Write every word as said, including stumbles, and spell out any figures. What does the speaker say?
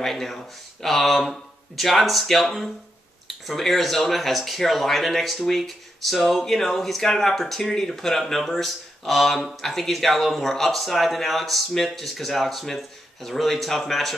Right now. Um, John Skelton from Arizona has Carolina next week. So, you know, he's got an opportunity to put up numbers. Um, I think he's got a little more upside than Alex Smith just because Alex Smith has a really tough matchup.